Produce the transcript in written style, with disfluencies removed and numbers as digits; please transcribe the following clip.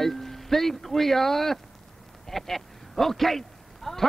I think we are. Okay.